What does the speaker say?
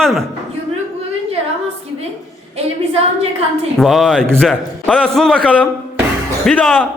Var mı? Yumruk vurunca Ramos gibi, elimizi alınca Kante gibi. Vay, güzel. Aras, vur bakalım. Bir daha.